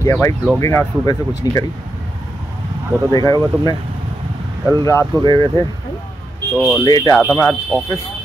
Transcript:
किया भाई ब्लॉगिंग आज सुबह से कुछ नहीं करी, वो तो देखा ही होगा तुमने। कल रात को गए हुए थे तो लेट आया था मैं आज ऑफिस।